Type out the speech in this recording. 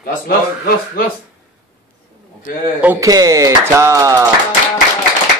Last one. Last, last. 오케이. 오케이. 자.